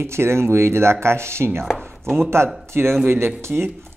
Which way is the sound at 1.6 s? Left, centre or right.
Centre.